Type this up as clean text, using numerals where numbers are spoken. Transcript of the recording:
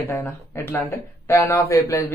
అయినా ఎట్లా అంటే tan of A plus.